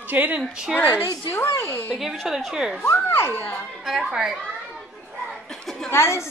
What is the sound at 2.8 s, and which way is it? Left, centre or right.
Speech, left.